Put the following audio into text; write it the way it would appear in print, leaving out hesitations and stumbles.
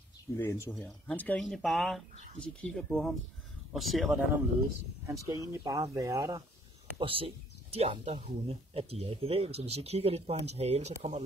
Lille Enzo her. Han skal egentlig bare, hvis I kigger på ham og ser, hvordan han ledes, han skal egentlig bare være der og se de andre hunde, at de er i bevægelse. Hvis I kigger lidt på hans hale, så kommer der